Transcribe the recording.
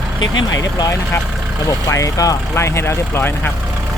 เช็คให้ใหม่เรียบร้อยนะครับ ระบบไฟก็ไล่ให้แล้วเรียบร้อยนะครับ